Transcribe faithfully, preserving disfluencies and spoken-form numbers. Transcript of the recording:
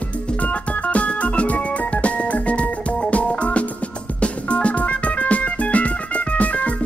(no speech)